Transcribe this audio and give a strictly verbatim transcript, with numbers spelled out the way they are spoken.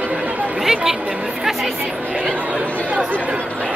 ブレイキンって難しいっすよね。